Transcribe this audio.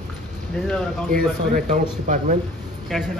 This is our account Here is our accounts department. Cash and